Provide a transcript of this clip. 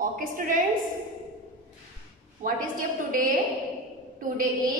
Okay students, what is day of today? Today